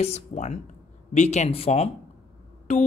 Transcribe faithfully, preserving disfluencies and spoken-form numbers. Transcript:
One, we can form two.